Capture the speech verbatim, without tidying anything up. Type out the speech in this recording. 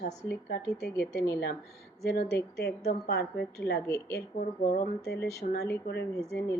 Shashlik কাঠিতে গেঁথে নিলাম, যেন দেখতে একদম পারফেক্ট লাগে। এরপর গরম তেলে সোনালি করে ভেজে নিলাম।